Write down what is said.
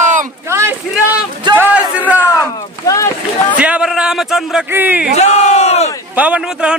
Jai Shri Ram, Jai Shri Ram, Siyavar Ramchandra की जय, पवन पुत्र।